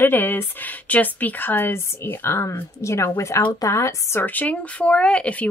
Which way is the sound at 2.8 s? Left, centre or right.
Left.